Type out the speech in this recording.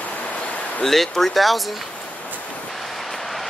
Lit 3000.